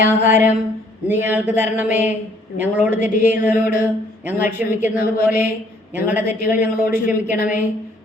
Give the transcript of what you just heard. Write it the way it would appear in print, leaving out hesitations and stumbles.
ആഹാരം ഇന്ന് ഞങ്ങൾക്ക് തരണമേ. ഞങ്ങളോട് തെറ്റ് ചെയ്യുന്നവരോട് ഞങ്ങൾ ക്ഷമിക്കുന്നത് പോലെ ഞങ്ങളുടെ തെറ്റുകൾ ഞങ്ങളോട് ക്ഷമിക്കണമേ.